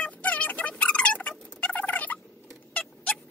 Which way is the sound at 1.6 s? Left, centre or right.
Left.